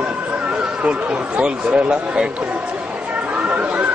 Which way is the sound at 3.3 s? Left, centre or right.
Right.